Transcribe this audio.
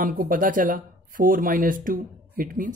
हमको पता चला 4 - 2, it means।